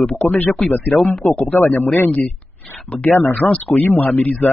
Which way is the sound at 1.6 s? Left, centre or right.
Left.